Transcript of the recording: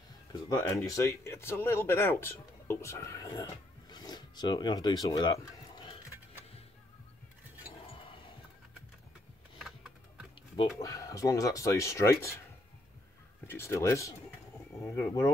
Because at that end, you see, it's a little bit out. Oops. So we're going to have to do something with that. But as long as that stays straight, which it still is, we're